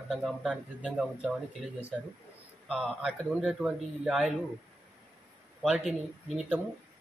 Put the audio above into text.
అమ్మడానికి సిద్ధంగా ఉంచామని తెలియజేశారు. అక్కడ ఉండేటువంటి ఈ ఆయిల్ క్వాలిటీని నిమిత్తము.